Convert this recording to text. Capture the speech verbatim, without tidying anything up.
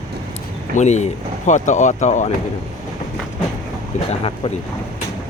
มื้อนี้พ่อตออตออนี่พี่น้อง เป็นตาฮักพอดี